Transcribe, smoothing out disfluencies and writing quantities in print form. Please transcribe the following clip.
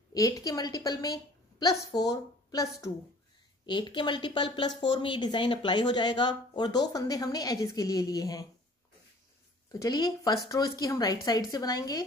8 के मल्टीपल में +4 +2, 8 के मल्टीपल +4 में ये डिज़ाइन अप्लाई हो जाएगा और 2 फंदे हमने एजेस के लिए लिए हैं। तो चलिए फर्स्ट रो इसकी हम राइट साइड से बनाएंगे।